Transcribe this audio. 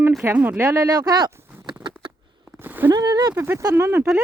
มันแข็งหมดแล้วเร็วๆเข้าไปนู่นเร็วๆไปต้นนั้นน่ะไปเร็ว